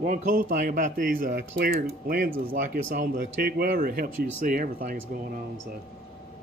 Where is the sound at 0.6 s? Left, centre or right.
Right.